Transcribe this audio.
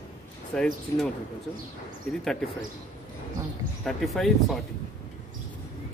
Size చిన్నగా ఉంటుంది కొంచెం. ఇది 35. 35, 40.